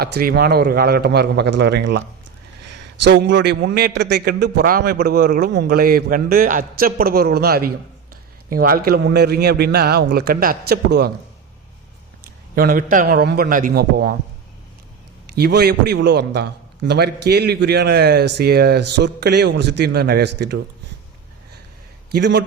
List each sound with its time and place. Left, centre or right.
0.2 s a man's voice: right
12.2 s a man's voice: right
15.4 s a man's voice: right
22.1 s a man's voice: right